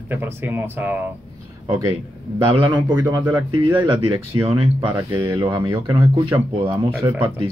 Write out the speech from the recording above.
Este próximo sábado. Ok, háblanos un poquito más de la actividad y las direcciones para que los amigos que nos escuchan podamos ser partícipes.